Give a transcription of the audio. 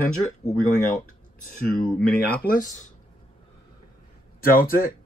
Will be going out to Minneapolis. Delta.